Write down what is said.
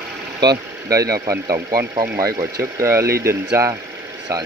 Vâng, đây là phần tổng quan khoang máy của chiếc Leganza sản.